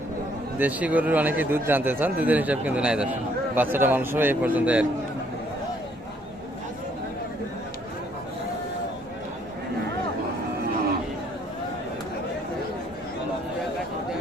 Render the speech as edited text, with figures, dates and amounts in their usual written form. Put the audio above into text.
দেশি গরুর অনেকে দুধ জানতে চান, দুধের হিসাব কিন্তু নাই দর্শক। বাচ্চাটা মানুষ হবে এই পর্যন্ত আর কি।